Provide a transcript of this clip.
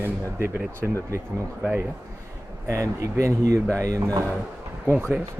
In Debrecen, dat ligt in Hongarije. En ik ben hier bij een congres.